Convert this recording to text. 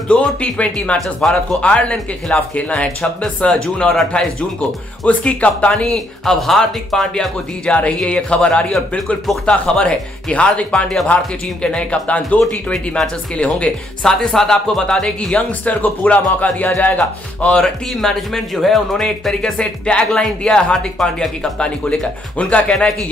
दो T20 matches Bharat को Ireland के खिलाफ खेलना है 26 जून और 28 जून को। उसकी कप्तानी अब हार्दिक पांड्या को दी जा रही है। यह खबर आ रही है और बिल्कुल पुख्ता खबर है कि हार्दिक पांड्या भारतीय टीम के नए कप्तान दो T20 matches के लिए होंगे। साथ ही साथ आपको बता दें कि यंगस्टर को पूरा मौका दिया जाएगा और टीम मैनेजमेंट जो है उन्होंने एक तरीके से टैगलाइन दिया है हार्दिक पांड्या की कप्तानी को लेकर। उनका कहना है कि